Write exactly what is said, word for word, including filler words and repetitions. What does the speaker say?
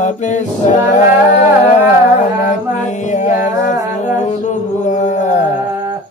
Salamaki ya Rasulullah.